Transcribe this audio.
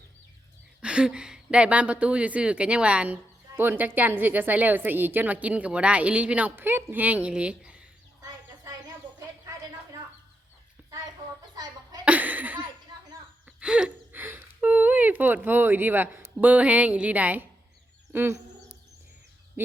ได้บานประตูซื่อๆก็ยังว่าอันป่นจักจั่นซื่อก็ใส่แล้วใส่อีกจนว่ากินก็บ่ได้อีหลีพี่น้องเผ็ดแห้งอีหลี ใส่ก็ใส่แนวบ่เผ็ดใครได้อเนาะพี่น้อง ใส่พอไปใส่บ่เผ็ดบ่ได้ที่เนาะพี่น้อง อุ้ยโพดโพอีหลีว่ะเบอร์แห้งอีหลีใด